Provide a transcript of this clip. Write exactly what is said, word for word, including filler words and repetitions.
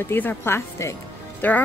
But these are plastic. They're